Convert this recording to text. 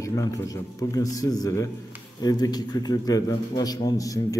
Ercüment Hoca. Bugün sizlere evdeki kötülüklerden ulaşmanız için